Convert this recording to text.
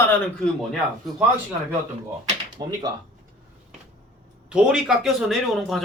말하는 그 뭐냐, 그 과학 시간에 배웠던 거 뭡니까? 돌이 깎여서 내려오는 과정.